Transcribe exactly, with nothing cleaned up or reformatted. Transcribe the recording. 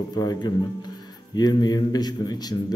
Toprağa gömün. yirmi yirmi beş gün içinde.